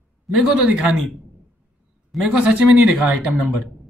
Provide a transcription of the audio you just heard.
मेरे को तो दिखा नहीं, मेरे को सच में नहीं दिखा आइटम नंबर।